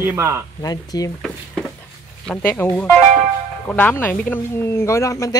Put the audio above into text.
Chim à. Livestream. Bánh tét có đám này biết cái gói đó bánh tét.